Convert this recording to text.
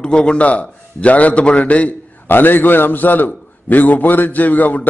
పోగొట్టుకోకుండా జాగ్రత్త పడండి. అనేకమైన అంశాలు మీకు ఉపకరించేవిగా ఉంటాయి.